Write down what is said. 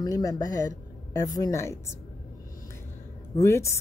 Member head every night. Reach.